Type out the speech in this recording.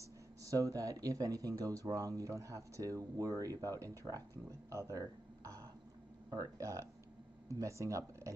so that if anything goes wrong, you don't have to worry about interacting with other or messing up any.